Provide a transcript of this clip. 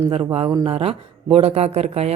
అందరూ బాగున్నారా? బోడకాకరకాయ.